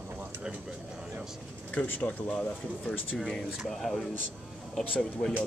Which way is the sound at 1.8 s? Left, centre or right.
Left.